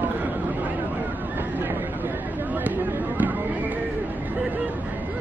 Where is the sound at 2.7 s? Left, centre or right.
Right.